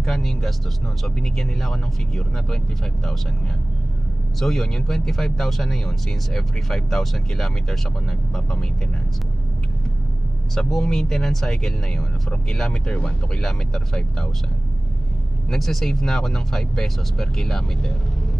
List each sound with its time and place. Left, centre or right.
0.0 s speech: centre
4.4 s speech: centre
10.5 s speech: centre
13.4 s speech: centre
15.5 s speech: centre